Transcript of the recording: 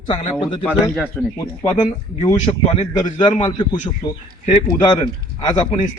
चांगल्या पद्धतीचं उत्पादन जास्त निघते. उत्पादन घेऊ शकतो आणि दर्जेदार माल पिकवू शकतो. हे एक उदाहरण आज आपण.